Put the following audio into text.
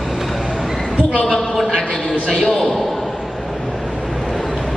พวกเราบางคนอาจจะอยู่ไซโยก